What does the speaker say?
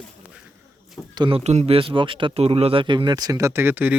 তো নতুন বেস বক্সটা তরুলতা ক্যাবিনেট সেন্টার থেকে তৈরি।